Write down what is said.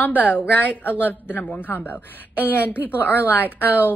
Combo, right? I love the number one combo. And people are like, oh,